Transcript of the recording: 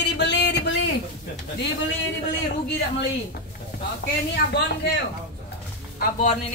Dibeli, dibeli. Dibeli, dibeli, rugi dak meli. Oke, ini abon keo. Abon ini.